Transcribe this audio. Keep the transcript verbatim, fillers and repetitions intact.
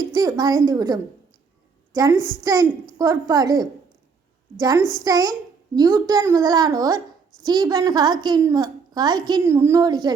மறைந்துவிடும். ஜன்ஸ்டைன் கோட்பாடு. ஜன்ஸ்டைன், Newton முதலானோர் Stephen Hawking Hawking முன்னோடிகள்.